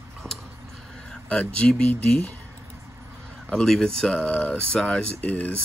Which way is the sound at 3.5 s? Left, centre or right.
Centre.